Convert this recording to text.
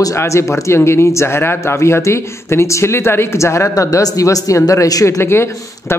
આ જે ભરતી અંગેની જાહેરાત આવી હતી તેની છેલ્લી તારીખ જાહેરાતના 10 દિવસની અંદર રહેશે, એટલે કે તમે.